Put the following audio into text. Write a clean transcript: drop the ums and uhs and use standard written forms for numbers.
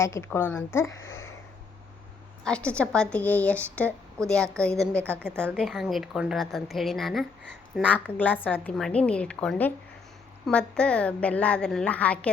ಇಟ್ಕೊಳ್ಳೋಣಂತ. ಅಷ್ಟು ಚಪಾತಿಗೆ ಎಷ್ಟು ಕುದಿಯಾಕ ಇದನ್ನು ಬೇಕಾಕೈತಲ್ರಿ, ಹಂಗೆ ಇಟ್ಕೊಂಡ್ರಾತಂತ ಹೇಳಿ ನಾನು 4 ಗ್ಲಾಸ್ ಅಳತೆ ಮಾಡಿ ನೀರು ಇಟ್ಕೊಂಡೆ. ಮತ್ತು ಬೆಲ್ಲ ಅದನ್ನೆಲ್ಲ ಹಾಕಿ.